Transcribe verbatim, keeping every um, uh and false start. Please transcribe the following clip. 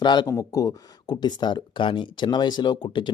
వస్త్రాలకు ముక్కు కుట్టిస్తారు. కానీ చిన్న వయసులో కుట్టించడం.